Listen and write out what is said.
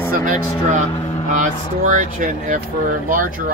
Some extra storage and for larger